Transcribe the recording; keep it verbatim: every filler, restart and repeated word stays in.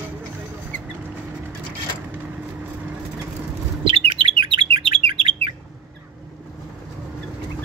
(no speech)